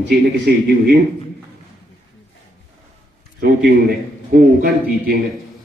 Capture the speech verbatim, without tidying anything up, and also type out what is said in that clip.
Chi ne ki sei diu hin so ting le hu kan ti ting le.